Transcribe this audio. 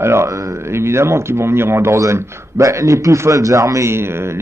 Alors, évidemment qu'ils vont venir en Dordogne. Ben, les plus folles armées,